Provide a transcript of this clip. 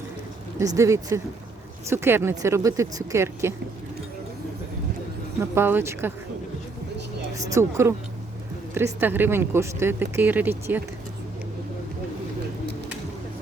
Ось дивіться, цукерниця, робити цукерки на паличках з цукру. 300 гривень коштує такий раритет.